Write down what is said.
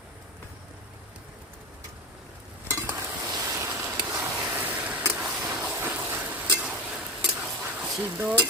সিদ্ধ।